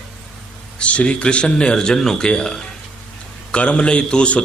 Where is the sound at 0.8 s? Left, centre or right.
Left.